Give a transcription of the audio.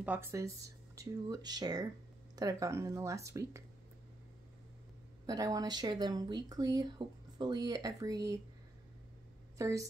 Boxes to share that I've gotten in the last week. But I want to share them weekly, hopefully every Thursday.